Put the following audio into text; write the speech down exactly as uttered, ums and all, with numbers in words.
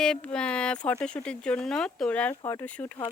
ফটোশ্যুটের জন্য তোরার ফটোশ্যুট হবে।